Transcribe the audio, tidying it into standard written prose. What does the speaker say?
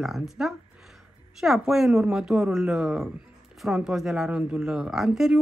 Lanț, da? Și apoi în următorul frontos de la rândul anterior.